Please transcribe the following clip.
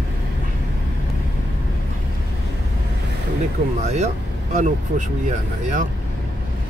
خليكم معايا، غنوقفوا شوية هنايا.